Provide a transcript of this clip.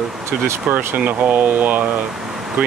To disperse in the whole.